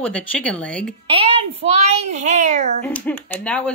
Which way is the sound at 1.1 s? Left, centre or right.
Right.